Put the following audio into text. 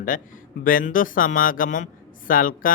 ബന്ധുസമാഗമം, സൽക്കാരം.